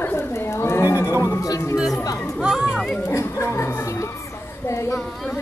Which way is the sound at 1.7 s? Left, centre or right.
Centre.